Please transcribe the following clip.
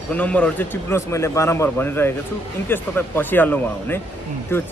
नम्बरहरू चाहिँ टिप्नुहोस्, मैले बारम्बार भनिरहेको छु। इनकेस तपाईँ फसिहाल्नु भयो भने त्यो।